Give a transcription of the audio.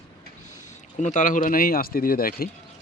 কোনো তাড়াহুড়া নেই, আস্তে ধীরে দেখাই।